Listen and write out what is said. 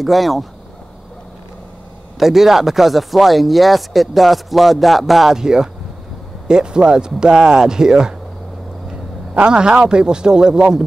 Ground. They do that because of flooding. Yes, it does flood that bad here. It floods bad here. I don't know how people still live along the